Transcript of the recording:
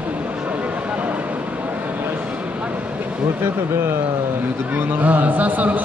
Вот это да. Ну, это было нормально. За 40.